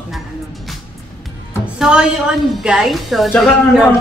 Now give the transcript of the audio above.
Na ano. So, yun guys. So, Tsaka ano,